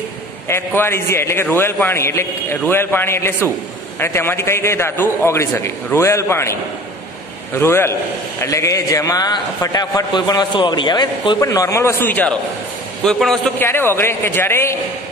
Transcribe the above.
એક્વારિઝિયા એટલે કે રોયલ પાણી, એટલે રોયલ પાણી એટલે શું અને તેમાંથી કઈ કઈ ધાતુ ઓગળી શકે? રોયલ પાણી, રોયલ એટલે કે જેમાં ફટાફટ કોઈ પણ વસ્તુ ઓગળી જાય. હવે કોઈ પણ નોર્મલ વસ્તુ વિચારો, કોઈ પણ વસ્તુ ક્યારે ઓગળે? કે જ્યારે